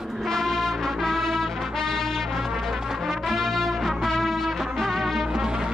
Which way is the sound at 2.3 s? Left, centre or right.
Centre.